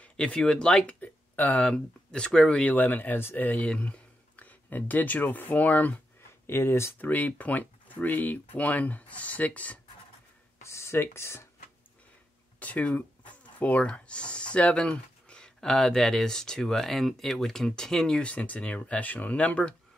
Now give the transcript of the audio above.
If you would like the square root of 11 as a digital form, it is 3.3166247. That is to, and it would continue since an irrational number.